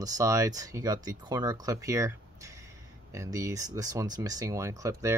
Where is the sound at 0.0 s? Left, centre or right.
Centre.